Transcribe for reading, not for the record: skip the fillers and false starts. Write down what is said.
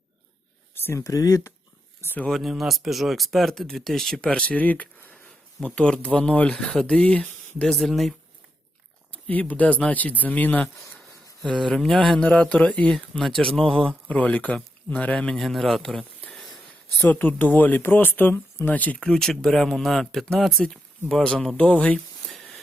Всім привіт! Сьогодні у нас Peugeot Expert, 2001 рік, мотор 2.0 HDI, дизельний. І буде, значить, заміна ремня генератора і натяжного ролика на ремінь генератора. Все тут доволі просто. Значить, ключик беремо на 15, бажано довгий.